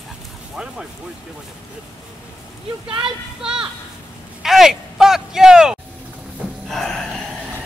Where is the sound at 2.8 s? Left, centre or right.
Right.